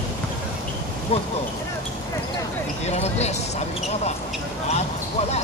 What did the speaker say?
Punto. Titira ng tres. Sabi ko na nga ba? At wala.